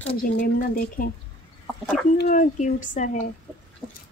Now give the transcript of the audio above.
और ये मेमना देखें कितना क्यूट सा है।